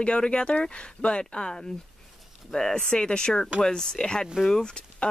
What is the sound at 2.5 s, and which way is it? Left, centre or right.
Speech, centre.